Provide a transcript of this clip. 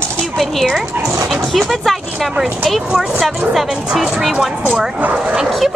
Cupid here, and Cupid's ID number is 84772314, and Cupid